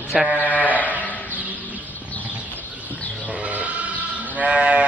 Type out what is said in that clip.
Tak.